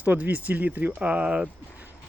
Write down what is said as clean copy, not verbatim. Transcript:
100-200 літрів, а.